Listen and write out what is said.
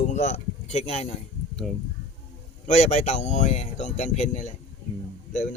มันก็เช็คง่ายหน่อย ครับ ว่าจะไปเต่างอยไงตรงจันเพนนี่แหละ อืม เลยไป